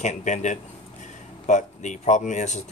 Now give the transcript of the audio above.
Can't bend it. But the problem is